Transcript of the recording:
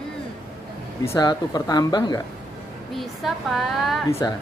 Bisa tuker tambah nggak? Bisa, Pak. Bisa.